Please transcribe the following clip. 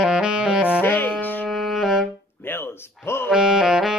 Vocês, meus povos.